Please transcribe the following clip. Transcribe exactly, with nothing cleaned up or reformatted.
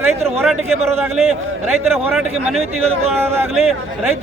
ರೈತರ ಹೋರಾಟಕ್ಕೆ ಬರೋದಾಗಲಿ, ರೈತರ ಹೋರಾಟಕ್ಕೆ ಮನವಿ ತೆಗೆದುಕೊಳ್ಳೋದಾಗಲಿ, ರೈತ.